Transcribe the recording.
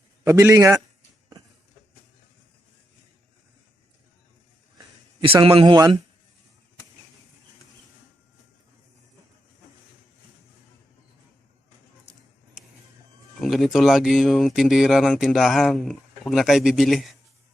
Pabili nga. Isang manghuan. Kung ganito lagi yung tindera ng tindahan, huwag na kayo bibili.